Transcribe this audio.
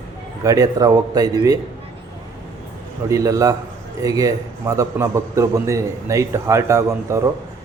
ಗಾಡಿ ಹತ್ರ ಹೋಗ್ತಾ ಇದ್ದೀವಿ. ನೋಡಿ, ಇಲ್ಲೆಲ್ಲ ಹೇಗೆ ಮಾದಪ್ಪನ ಭಕ್ತರು ಬಂದು ನೈಟ್ ಹಾಲ್ಟ್ ಆಗುವಂಥವ್ರು.